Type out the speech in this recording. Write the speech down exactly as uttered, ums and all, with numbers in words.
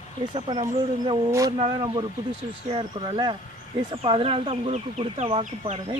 ஏசப்பா நம்மளோட இருந்த ஒவ்வொரு நாளும் நம்ம ஒரு புது சிருஷ்டியாக இருக்கிறோம்ல ஏசப்பா. அதனால தான் உங்களுக்கு கொடுத்த வாக்கு பாருங்கள்.